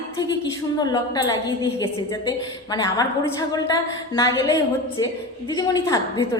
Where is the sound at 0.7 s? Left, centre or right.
Centre.